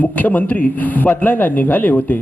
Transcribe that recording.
मुख्यमंत्री बदलायला निघाले होते.